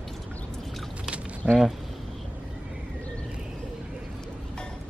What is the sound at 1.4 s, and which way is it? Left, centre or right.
Speech, centre.